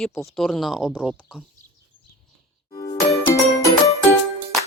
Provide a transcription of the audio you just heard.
Повторна обробка.